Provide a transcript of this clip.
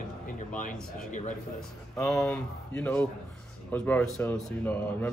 In your minds as you get ready for this? You know, Coach Bowers tells us, you know, remember.